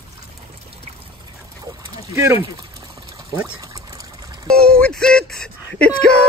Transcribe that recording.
Get him. What? Oh, it's it! It's gone!